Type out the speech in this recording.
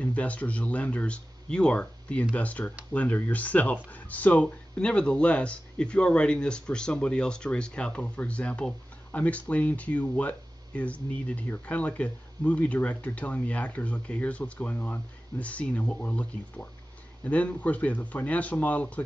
Investors or lenders. You are the investor, lender yourself. So nevertheless, if you are writing this for somebody else to raise capital, for example, I'm explaining to you what is needed here, kind of like a movie director telling the actors, okay, here's what's going on in the scene and what we're looking for. And then, of course, we have the financial model. Click.